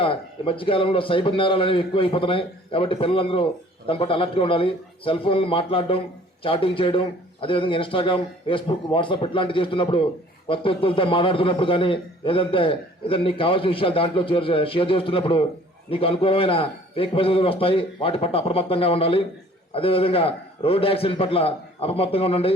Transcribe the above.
ఈ మధ్యకాలంలో సైబర్ నేరాలు అనేవి ఎక్కువ అయిపోతున్నాయి. కాబట్టి పిల్లలందరూ దాని పట్ల అలర్ట్గా ఉండాలి. సెల్ ఫోన్లు మాట్లాడడం, చాటింగ్ చేయడం, అదేవిధంగా ఇన్స్టాగ్రామ్, ఫేస్బుక్, వాట్సాప్ ఇట్లాంటివి చేస్తున్నప్పుడు కొత్త వ్యక్తులతో మాట్లాడుతున్నప్పుడు కానీ, లేదంటే ఏదైనా నీకు కావాల్సిన విషయాలు దాంట్లో షేర్ చేస్తున్నప్పుడు నీకు అనుకూలమైన ఫేక్ మెసేజ్లు వస్తాయి. వాటి పట్ల అప్రమత్తంగా ఉండాలి. అదేవిధంగా రోడ్ యాక్సిడెంట్ పట్ల అప్రమత్తంగా ఉండండి.